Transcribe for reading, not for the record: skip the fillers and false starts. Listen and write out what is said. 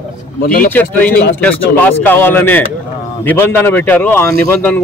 Teacher training test pass కావాలనే నిబంధన పెట్టారు. ఆ నిబంధన.